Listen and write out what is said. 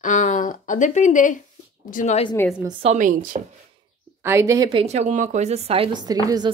a depender de nós mesmas, somente. Aí, de repente, alguma coisa sai dos trilhos.